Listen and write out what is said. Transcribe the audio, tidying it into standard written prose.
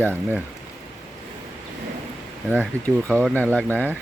อย่างเนี่ย เห็นไหมพี่จูเขาน่ารักนะ